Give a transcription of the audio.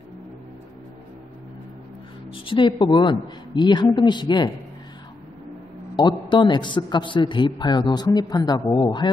수치대입법은 이 항등식에 어떤 x값을 대입하여도 성립한다고